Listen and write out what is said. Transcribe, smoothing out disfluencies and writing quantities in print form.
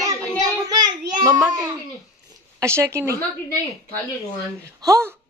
मम्मा की अशा की नहीं? मम्मा की नहीं, खाली रुहान। हाँ।